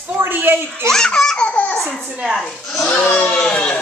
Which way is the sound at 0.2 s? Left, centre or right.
Right.